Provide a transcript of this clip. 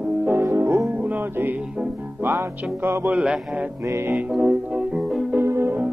Ó, nagy ég, bárcsak abból lehetnék.